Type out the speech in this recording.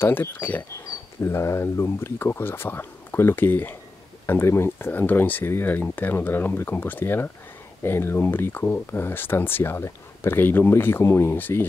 Perché lombrico cosa fa? Quello che andrò a inserire all'interno della lombricompostiera è il lombrico stanziale, perché i lombrichi comuni, sì,